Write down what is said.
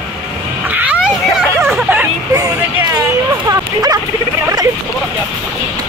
Tipu saja.